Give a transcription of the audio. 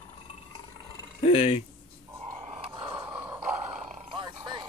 Hey.